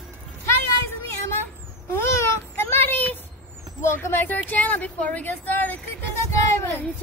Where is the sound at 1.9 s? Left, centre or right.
Left.